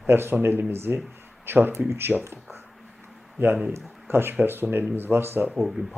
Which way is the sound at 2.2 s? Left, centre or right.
Right.